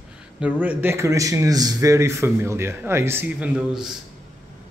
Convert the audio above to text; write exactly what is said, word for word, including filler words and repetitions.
The decoration is very familiar. Ah, you see even those.